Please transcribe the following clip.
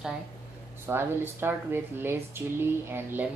Time. So I will start with Lay's chili and lemon.